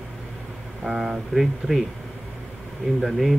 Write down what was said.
Grade 3. In the name